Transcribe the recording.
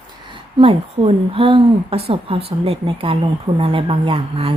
เหมือนคุณเพิ่งประสบความสำเร็จในการลงทุนอะไรบางอย่างมา